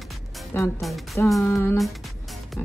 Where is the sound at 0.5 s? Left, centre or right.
Centre.